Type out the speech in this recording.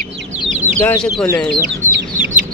यहाँ से कौन आएगा?